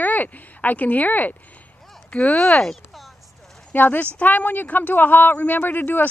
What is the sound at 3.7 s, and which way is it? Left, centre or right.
Speech, left.